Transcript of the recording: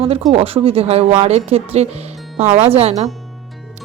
আমাদের খুব অসুবিধে হয়, ওয়ারের ক্ষেত্রে পাওয়া যায় না।